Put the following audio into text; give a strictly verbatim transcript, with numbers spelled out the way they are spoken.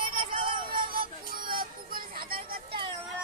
এটা সব আমরা পুকুরে সাঁতার কাটছে আর আমরা।